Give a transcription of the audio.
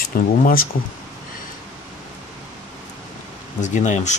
Бумажку. Сгинаем.